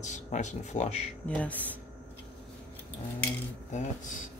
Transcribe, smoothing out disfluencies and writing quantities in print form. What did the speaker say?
It's nice and flush. Yes. And that's